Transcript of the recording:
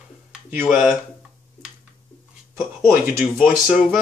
You, or you could do voiceover.